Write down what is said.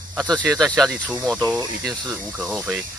啊，这些在夏季出没都一定是无可厚非。